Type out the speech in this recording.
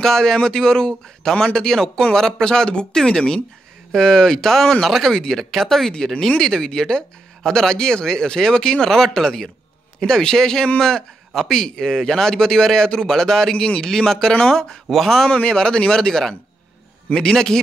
ලංකාවේ ඇමතිවරු තමන්ට තියෙන ඔක්කොම වරප්‍රසාද භුක්ති විඳමින් ඉතාම නරක විදියට, කැත විදියට, නින්දිත විදියට අද රජයේ සේවකයින්ව රවට්ටලා තියෙනවා. ඉතින් විශේෂයෙන්ම අපි ජනාධිපතිවරයා ඇතුළු බලධාරීන්ගෙන් ඉල්ලීමක් කරනවා වහාම මේ වරද නිවැරදි කරන්න. මේ දින කිහිප.